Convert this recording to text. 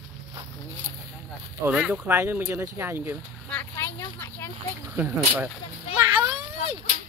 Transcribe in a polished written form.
អូនោះយកខ្លែងហ្នឹងមិនគេនៅឆ្ងាយជាងគេ មកខ្លែងខ្ញុំមកច្រើនពេកមកអើយ។